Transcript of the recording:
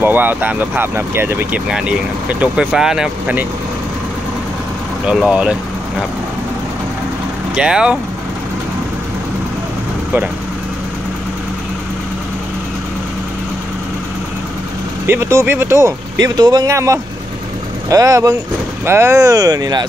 บอกว่าเอาตามสภาพนะครับแกจะไปเก็บงานเองนะครับกระจกไฟฟ้านะครับคันนี้ รอๆเลยนะครับ แก้ว กดอ่ะ ปิดประตูปิดประตูปิดประตูเบิ้งงามบ่ เออเบิ้งเออนี่แหละ